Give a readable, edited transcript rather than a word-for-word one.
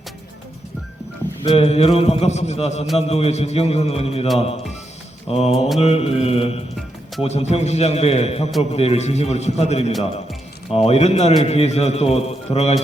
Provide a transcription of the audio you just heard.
네, 여러분 반갑습니다. 전남도의 정경선 의원입니다. 오늘 고 전태용 시장배 탑골프 대회를 진심으로 축하드립니다. 이런 날을 기해서 또 돌아가신.